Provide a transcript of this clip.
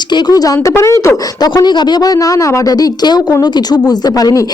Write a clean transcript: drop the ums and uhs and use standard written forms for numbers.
কেউ কিছু জানতে পারেনি তো? তখনই কাবিয়া বলে, না না বা ড্যাডি, কেউ কোনো কিছু বুঝতে পারেনি।